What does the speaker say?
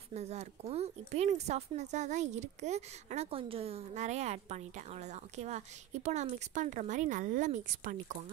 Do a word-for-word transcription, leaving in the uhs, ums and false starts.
சாஃப்ட்னஸாக இருக்கும். இப்போயும் எனக்கு சாஃப்ட்னஸாக தான் இருக்குது, ஆனால் கொஞ்சம் நிறையா ஆட் பண்ணிட்டேன், அவ்வளோதான். ஓகேவா? இப்போ நான் மிக்ஸ் பண்ணுற மாதிரி நல்லா மிக்ஸ் பண்ணிக்கோங்க.